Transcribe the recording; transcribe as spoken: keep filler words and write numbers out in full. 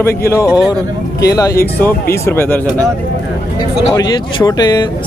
रुपये किलो और केला एक सौ बीस रुपये दर्जन है। और ये छोटे।